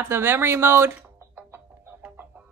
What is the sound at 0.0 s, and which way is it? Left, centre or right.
Speech, right.